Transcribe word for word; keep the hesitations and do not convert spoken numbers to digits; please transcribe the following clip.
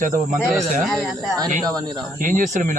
చేత మంత్రులు వస్తాయా? ఆయనకు అవన్నీ రావు. ఏం చేస్తాడు మీ?